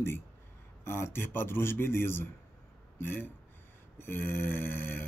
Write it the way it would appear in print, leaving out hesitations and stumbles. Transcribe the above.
A ter padrões de beleza, né?